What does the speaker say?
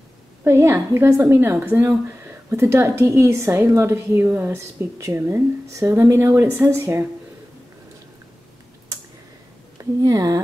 But yeah, you guys let me know, because I know with the .de site, a lot of you speak German, so let me know what it says here. But yeah,